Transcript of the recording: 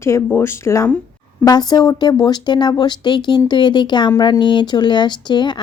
উঠে বসলাম। বাসে উঠে বসতে না বসতেই কিন্তু এদিকে আমরা নিয়ে চলে আসছে।